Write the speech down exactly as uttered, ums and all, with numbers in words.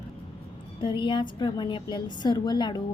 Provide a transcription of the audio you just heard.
तर याचप्रमाणे आपल्याला सर्व लाडू.